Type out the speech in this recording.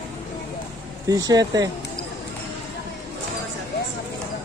17.